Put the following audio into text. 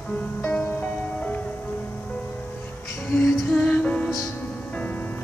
그대 모습.